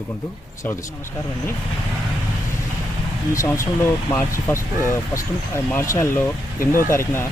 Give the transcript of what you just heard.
కోరుకుంటూ సెలవు తీసుకుంటాం. నమస్కారం అండి. ఈ సంవత్సరంలో మార్చి ఫస్ట్ మార్చి నెలలో 8వ తారీఖున.